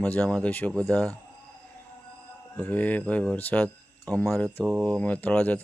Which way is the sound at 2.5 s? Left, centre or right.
Left.